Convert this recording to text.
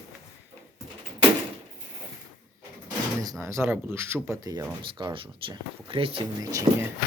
Не знаю, зараз буду щупати, я вам скажу, чи покриті вони, чи ні.